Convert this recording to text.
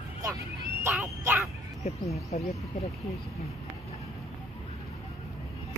कितना करिया के रखिए इसमें।